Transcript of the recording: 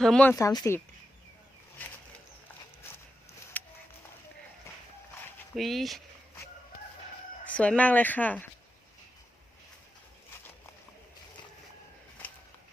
เภอม่วง30วิ สวยมากเลยค่ะ